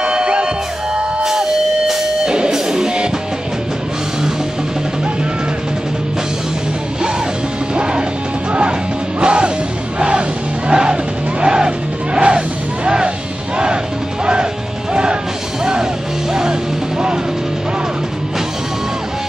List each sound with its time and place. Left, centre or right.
0.0 s music: right
7.7 s music: right
9.2 s music: right
14.2 s music: right